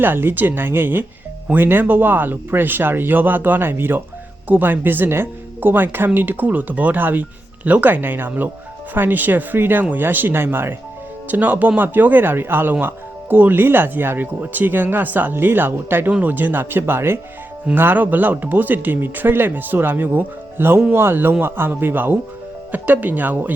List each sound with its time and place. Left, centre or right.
0.0 s speech: right
11.3 s speech: right